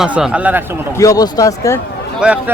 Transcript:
আছেন? আল্লাহ রাখছে মোটামুটি। কি অবস্থা আজকে? কয়েকটা।